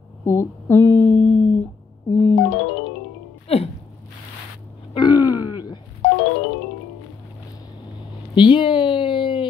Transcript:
उ उ उ। ये।